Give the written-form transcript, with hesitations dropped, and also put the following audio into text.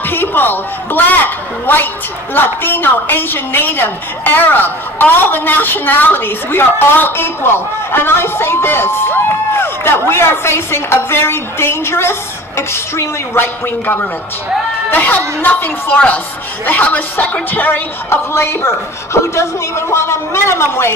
People, black, white, Latino, Asian, Native, Arab, all the nationalities, we are all equal. And I say this, that we are facing a very dangerous, extremely right-wing government. They have nothing for us. They have a Secretary of Labor who doesn't even want a minimum wage.